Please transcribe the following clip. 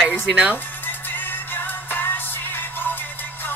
You know?